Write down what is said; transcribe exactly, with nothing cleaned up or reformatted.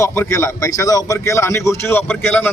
वापर केला, पैशाचा वापर केला, अनेक गोष्टीचा वापर केला.